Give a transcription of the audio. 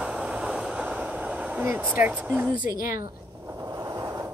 And then it starts oozing out.